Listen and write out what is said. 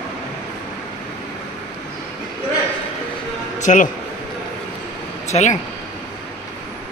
चलो चलें।